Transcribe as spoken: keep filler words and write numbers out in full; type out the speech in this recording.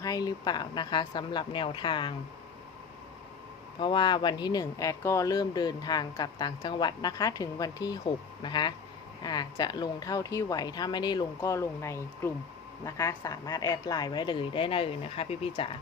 ให้หรือเปล่านะคะสำหรับแนวทาง เพราะว่าวันที่หนึ่งแอดก็เริ่มเดินทางกลับต่างจังหวัดนะคะ ถึงวันที่หกนะคะอ่าจะลงเท่าที่ไหวถ้าไม่ได้ลงก็ลงในกลุ่มนะคะ สามารถแอดไลน์ไว้เลยได้เลยนะคะพี่ๆจ๋า